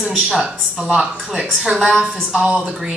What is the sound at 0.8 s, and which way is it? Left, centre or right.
A man's voice, centre.